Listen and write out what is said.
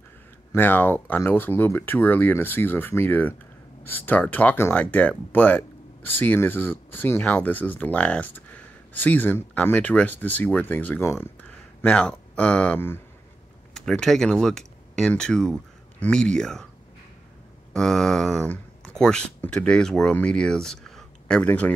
Now, I know it's a little bit too early in the season for me to start talking like that, but seeing how this is the last season, I'm interested to see where things are going. Now, they're taking a look into media. Of course, in today's world, media is everything's on your